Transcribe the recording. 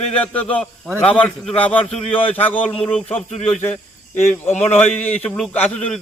এরিয়াতে তো রাবার চুরি হয়, ছাগল মুরগ সব চুরি হয়েছে। এই মনে হয় এইসব লোক আছে জড়িত।